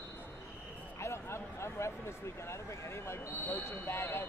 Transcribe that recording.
I'm reffing this weekend. I didn't bring any of my coaching bag. I have